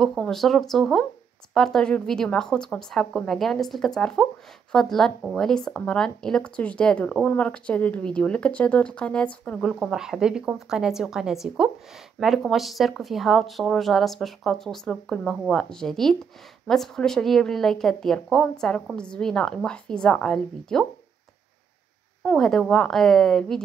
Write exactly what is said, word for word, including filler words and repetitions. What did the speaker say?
جربتوهم تبارطاجيو الفيديو مع خوتكم صحابكم مع كاع الناس اللي كتعرفوا، فضلا وليس امرا. الا كنتو جداد والأول مرة كتشاهدوا الفيديو ولا كتشاهدوا هذه القناة، فكنقول لكم مرحبا بكم في قناتي وقناتكم. ما عليكم غير تشتركوا فيها وتشغلوا الجرس باش تبقاو توصلوا بكل ما هو جديد. ما تبخلوش عليا باللايكات ديالكم، تعليقكم الزوينة المحفزه على الفيديو. وهذا هو الفيديو.